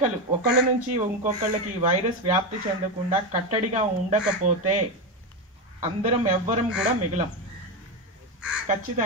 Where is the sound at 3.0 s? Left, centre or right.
Centre.